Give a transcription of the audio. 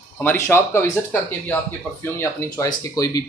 हमारी शॉप का विज़िट करके भी आप ये परफ्यूम या अपनी चॉइस के कोई भी।